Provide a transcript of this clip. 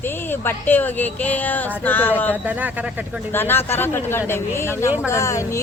ಬಟ್ಟೆ ಒಗೆಯಕ್ಕೆ, ದನ ಕರ ಕಟ್ಕೊಂಡಿವಿ. ದನ ಕರ ಕಟ್ಕೊಂಡೇವಿ. ನಮ್ಗ.